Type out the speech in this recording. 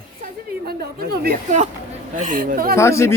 42만 대 어떤 거 미어요? 42.